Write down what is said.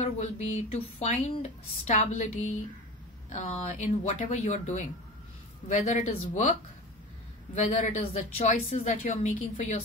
Will be to find stability in whatever you're doing, whether it is work, whether it is the choices that you're making for your.